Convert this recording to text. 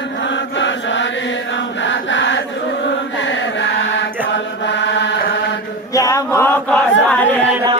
या म कसरी।